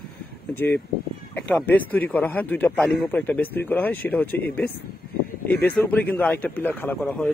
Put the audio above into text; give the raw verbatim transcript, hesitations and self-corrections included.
যে একটা বেস তৈরি করা হয়, দুইটা পাইলিং উপর একটা বেস তৈরি করা হয়, সেটা হচ্ছে এই বেস। এই বেসের উপরে কিন্তু আরেকটা পিলার খাড়া করা হয়।